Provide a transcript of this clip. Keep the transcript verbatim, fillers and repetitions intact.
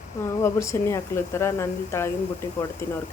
ಒಬ್ರು ಚನ್ನಿ ಹಾಕ್ಲತ್ತಾರ, ನಾನು ಇಲ್ಲಿ ತಳಗಿನ ಬುಟ್ಟಿ ಕೊಡ್ತೀನಿ ಅವ್ರ.